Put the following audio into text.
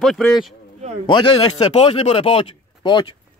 Pojď pryč. On tě nechce, pojď, Libore, pojď, pojď.